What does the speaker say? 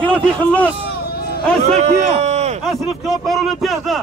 Ad ixelleṣ. Ass-agi, ad s-nefk la parole ad d-ihder.